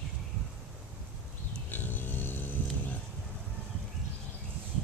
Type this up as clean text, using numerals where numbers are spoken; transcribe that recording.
(no speech)